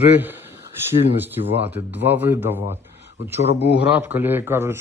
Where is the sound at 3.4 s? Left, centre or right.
Left.